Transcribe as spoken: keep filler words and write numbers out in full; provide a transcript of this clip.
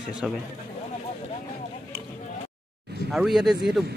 চবে। আৰু ইয়াতে যিহেতু।